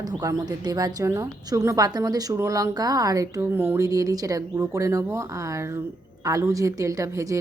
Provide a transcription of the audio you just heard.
ধোকার মধ্যে দেওয়ার জন্য। শুকনো পাতের মধ্যে শুকনো লঙ্কা আর একটু মৌরি দিয়ে দিচ্ছি, এটা গুঁড়ো করে নেবো। আর আলু যে তেলটা ভেজে।